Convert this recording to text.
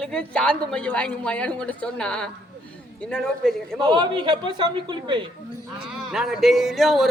சாந்து மையம் வாங்கி மாயான்னு உங்கள்கிட்ட சொன்னா என்னென்னோ பேசுங்க. கோவி ஹெப்பசாமி குளிப்பே. நாங்க டெய்லியும் ஒரு.